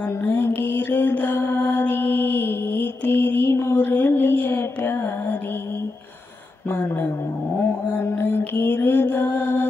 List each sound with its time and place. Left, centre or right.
0.2 s music: left
0.6 s mantra: left
7.9 s mantra: left